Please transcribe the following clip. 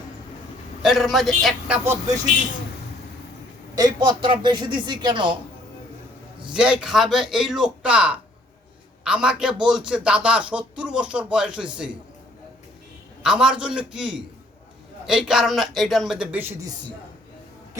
এটার মধ্যে একটা পদ বেশি দিছি। এই পদটা বেশি দিছি কেন? যে খাবে এই লোকটা আমাকে বলছে, দাদা 70 বছর বয়স হয়েছে, আমার জন্য কি? এই কারণে এটার মধ্যে বেশি দিছি।